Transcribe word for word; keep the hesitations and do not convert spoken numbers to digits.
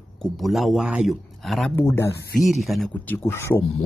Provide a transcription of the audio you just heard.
kuBulawayo, rabuda vhiri kana kuti kusvomho.